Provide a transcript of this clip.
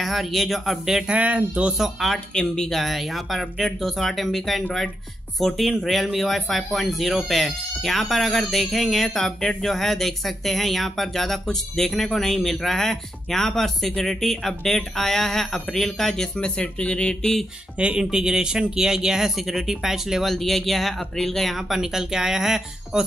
और ये जो अपडेट है 208 MB का है। यहाँ पर अपडेट 208 MB का Android 14 Realme UI 5.0 पे है। यहाँ पर अगर देखेंगे तो अपडेट जो है देख सकते हैं, यहाँ पर ज़्यादा कुछ देखने को नहीं मिल रहा है। यहाँ पर सिक्योरिटी अपडेट आया है अप्रैल का, जिसमें सिक्योरिटी इंटीग्रेशन किया गया है, security patch level दिया गया है अप्रैल का, यहाँ पर निकल के आया है। और